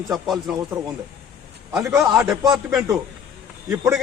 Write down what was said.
చెప్పాల్సిన అవసరం ఉంది. అందుకే ఆ డిపార్ట్మెంటు ఇప్పటికే.